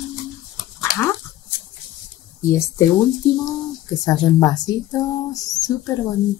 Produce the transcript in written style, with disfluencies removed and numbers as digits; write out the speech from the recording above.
Y este último, que se hace en vasitos, súper bonito.